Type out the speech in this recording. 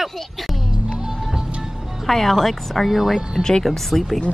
Hi, Alex. Are you awake? Jacob's sleeping.